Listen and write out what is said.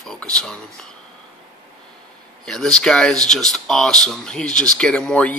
Focus on him. Yeah, this guy is just awesome. He's just getting more